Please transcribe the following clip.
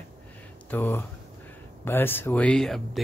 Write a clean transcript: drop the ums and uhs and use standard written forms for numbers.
तो बस वही अब।